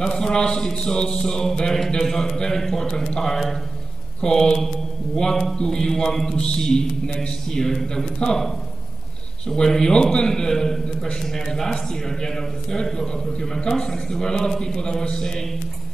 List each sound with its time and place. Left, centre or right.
0.0 s a man's voice: centre
9.5 s a man's voice: centre